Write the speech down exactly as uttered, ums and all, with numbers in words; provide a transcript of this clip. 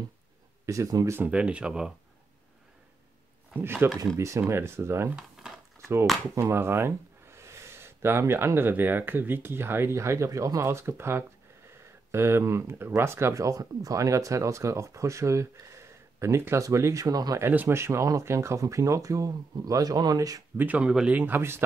Ist jetzt nur ein bisschen wellig, aber stört mich ein bisschen, um ehrlich zu sein. So, gucken wir mal rein. Da haben wir andere Werke. Vicky, Heidi. Heidi habe ich auch mal ausgepackt. Ähm, Ruska habe ich auch vor einiger Zeit ausgepackt. Auch Puschel. Äh, Niklas überlege ich mir nochmal. Alice möchte ich mir auch noch gern kaufen. Pinocchio, weiß ich auch noch nicht. Bin ich am Überlegen. Habe ich es